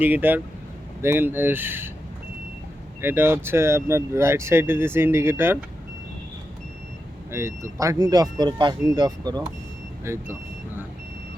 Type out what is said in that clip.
Indicator দেখেন, এটা হচ্ছে আপনার রাইট সাইডে দিয়েছে ইন্ডিকেটার। এই তো পার্কিংটা অফ করো, পার্কিংটা অফ করো। এই তো, হ্যাঁ।